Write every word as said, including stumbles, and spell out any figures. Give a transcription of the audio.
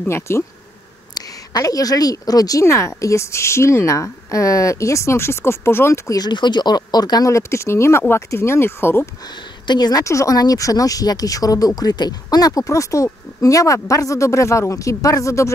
Biedniaki. Ale jeżeli rodzina jest silna, jest z nią wszystko w porządku, jeżeli chodzi o organoleptycznie, nie ma uaktywnionych chorób, to nie znaczy, że ona nie przenosi jakiejś choroby ukrytej. Ona po prostu miała bardzo dobre warunki, bardzo dobrze